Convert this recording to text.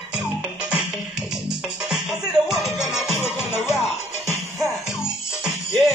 I said, what we're gonna do, we're gonna rock. Huh. Yeah.